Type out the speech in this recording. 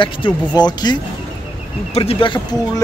Яките обувалки. Преди бяха по